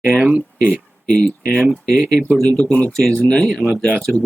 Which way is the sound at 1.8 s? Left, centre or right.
Centre.